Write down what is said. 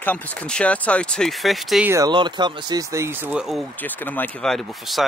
Compass Concerto 250, a lot of compasses. These were all just going to make available for sale.